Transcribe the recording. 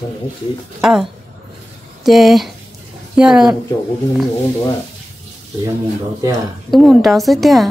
Ờ. Chị giờ cứ muốn đó xí tia.